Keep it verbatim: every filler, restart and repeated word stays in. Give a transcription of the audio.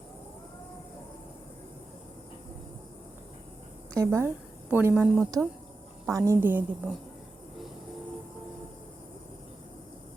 এবার পরিমাণ মতো পানি দিয়ে দেব।